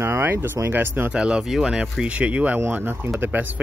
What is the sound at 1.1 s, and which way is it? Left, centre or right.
Speech, centre.